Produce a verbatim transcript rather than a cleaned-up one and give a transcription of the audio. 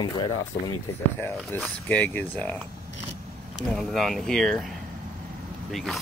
Comes right off. So let me take that out. This skeg is uh, mounted onto here, so you can